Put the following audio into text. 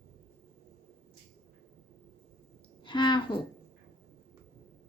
56